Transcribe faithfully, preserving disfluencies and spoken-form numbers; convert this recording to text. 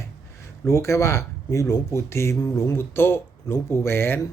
รู้แค่ว่ามีหลวงปู่ทิม หลวงปู่โต๊ะหลวงปู่แหวน